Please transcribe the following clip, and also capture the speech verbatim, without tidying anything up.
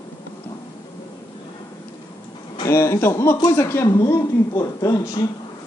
É, então, uma coisa que é muito importante.